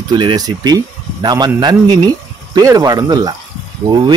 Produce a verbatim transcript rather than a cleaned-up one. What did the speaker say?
ತುಲೆ recipe ನಮ್ಮ ನಂದಿನಿ ಪೇರು ಪಾಡೊಂದುಲ್ಲ. ಒವ್ವೇ.